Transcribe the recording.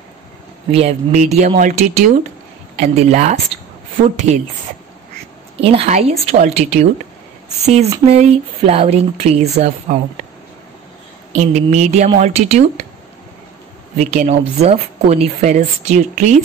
We have medium altitude and the last, foothills. In highest altitude, seasonally flowering trees are found. In the medium altitude, we can observe coniferous trees.